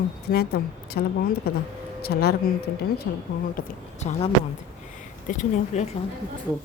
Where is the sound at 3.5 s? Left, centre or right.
Left.